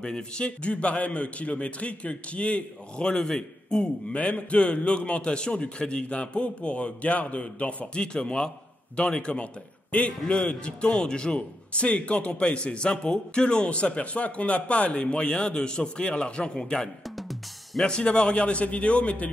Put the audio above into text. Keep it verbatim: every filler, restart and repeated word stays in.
Bénéficier du barème kilométrique qui est relevé, ou même de l'augmentation du crédit d'impôt pour garde d'enfants? Dites-le moi dans les commentaires. Et le dicton du jour, c'est quand on paye ses impôts que l'on s'aperçoit qu'on n'a pas les moyens de s'offrir l'argent qu'on gagne. Merci d'avoir regardé cette vidéo, mettez-lui